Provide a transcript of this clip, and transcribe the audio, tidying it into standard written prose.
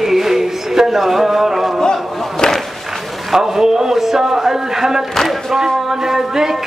استنارا. أو موسى ألهم الجدران.